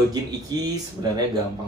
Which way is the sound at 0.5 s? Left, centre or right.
Centre.